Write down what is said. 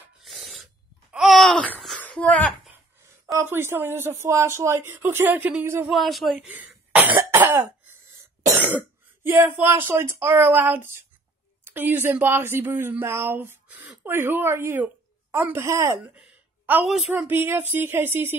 Oh, crap. Oh, please tell me there's a flashlight. Okay, I can use a flashlight. Yeah, flashlights are allowed to use in Boxy Boo's mouth. Wait, who are you? I'm Penn. I was from BFCKCC.